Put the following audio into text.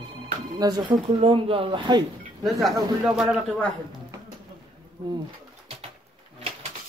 نزحوا كلهم الحي. نزحوا كلهم ولا بقي واحد.